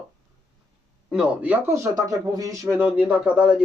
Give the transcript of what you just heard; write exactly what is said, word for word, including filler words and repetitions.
No, jako że tak jak mówiliśmy, no nie na kanale nie.